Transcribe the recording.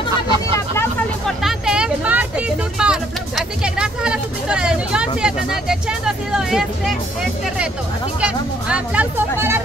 Vamos a pedir aplausos, lo importante es participar. Así que gracias a la suscriptora de New York y al canal de Chendo ha sido este reto. Así que aplausos para